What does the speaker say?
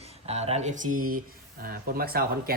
ร้าน FC คนมักซาวขอนแก่น